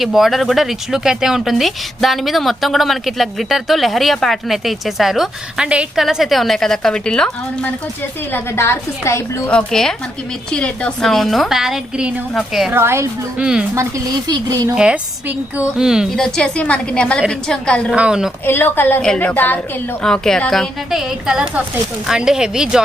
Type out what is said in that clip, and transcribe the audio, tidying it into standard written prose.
Border కూడా rich look అయితే ఉంటుంది. దాని మీద మొత్తం కూడా మనకి ఇట్లా గ్లిటర్ తో లెహరియా ప్యాటర్న్ అయితే ఇచ్చేసారు. అండ్ 8 కలర్స్ అయితే ఉన్నాయి కదా అక్క వీటిల్లో? అవును, మనకు వచ్చేసి ఇలాగ dark sky blue, మనకి మిర్చి రెడ్ వస్తుంది, Parrot green, royal blue, మనకి leafy green, pink, ఇది వచ్చేసి మనకి నెమల పింఛం colour, yellow colour, dark yellow. అక్క. ఏంటంటే 8 కలర్స్ వస్తాయి. And heavy.